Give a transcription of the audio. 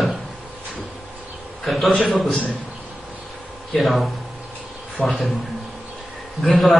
Că tot ce făcuse erau foarte bune. Gândul.